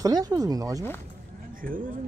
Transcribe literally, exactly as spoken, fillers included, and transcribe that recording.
Qilyapsiz buni, hoji? Shu o'zim.